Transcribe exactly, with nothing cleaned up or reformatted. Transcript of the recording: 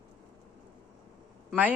My